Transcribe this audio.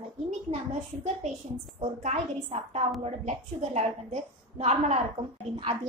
இன்னைக்கு நம்ம sugar patients ஒரு காய்கறி சாப்பிட்டா அவங்களோட blood sugar level வந்து நார்மலாக இருக்கும் அப்படின்னு அது.